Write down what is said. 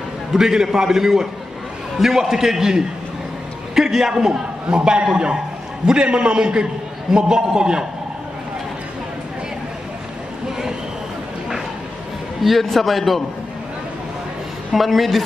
Bu dégg ne paa bi li muy woote, li mu wax ci kër gii nii, kër gi yaa ko moom, ma bàyyi ko ak yow. Bu dee man maa moom kër gi, ma bokk ko ak yow. Yéen samay doom, man mii di.